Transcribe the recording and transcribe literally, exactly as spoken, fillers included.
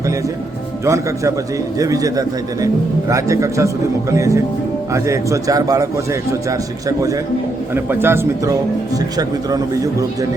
મોકલીએ છીએ. ઝોન કક્ષા પછી જે વિજેતા થાય તેને રાજ્ય કક્ષા સુધી મોકલીએ છીએ. આજે એકસો ચાર બાળકો છે, એકસો ચાર શિક્ષકો છે અને પચાસ મિત્રો, શિક્ષક મિત્રોનું બીજું ગ્રુપ છે.